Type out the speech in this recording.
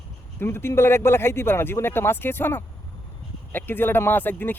তুমি তো তিন বেলার এক বেলা খাইতেই পারো না, জীবনে একটা মাছ খেয়েছো না? 1 কেজি একটা মাছ একদিনে।